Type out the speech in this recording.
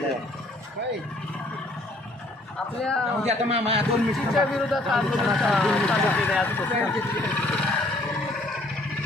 आपल्या आता मामा 2 मिनिट. विरोधात आंदोलन चालू केले आजपासून.